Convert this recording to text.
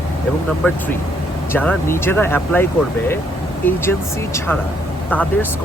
এবং নাম্বার 3, যারা নিজেরা অ্যাপ্লাই করবে এজেন্সি ছাড়া, তাদের।